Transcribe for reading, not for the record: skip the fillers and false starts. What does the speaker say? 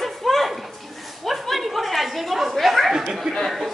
Fun! What fun you gonna have? You gonna go to the river?